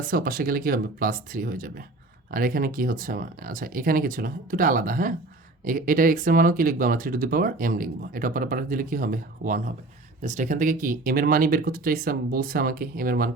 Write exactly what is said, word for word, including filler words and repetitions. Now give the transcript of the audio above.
আছে, ওপাশে গেলে কি হবে? প্লাস থ্রি হয়ে যাবে। আর এখানে কি হচ্ছে আমার? আচ্ছা, এখানে কি ছিল? দুটো আলাদা, হ্যাঁ। এটা এক্সের মানও কি লিখবো আমরা? Three to the power m লিখবো। এটা অপর পাশে দিলে কি হবে? ওয়ান হবে। জাস্ট এখান থেকে কি এম এর মানই বের করতে চাইছে, বলছে আমাকে এম এর মান।